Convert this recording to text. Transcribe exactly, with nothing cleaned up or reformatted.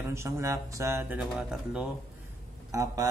Meron siyang lock sa dalawa, tatlo, apat.